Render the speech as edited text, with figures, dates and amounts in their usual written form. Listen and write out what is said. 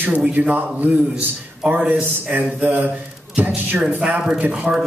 Sure we do not lose artists and the texture and fabric and heart.